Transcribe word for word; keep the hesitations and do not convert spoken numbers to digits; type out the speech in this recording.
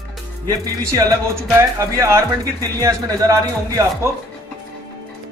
ये पीवीसी अलग हो चुका है। अब ये आर्मंड की तिल्लियां इसमें नजर आ रही होंगी आपको।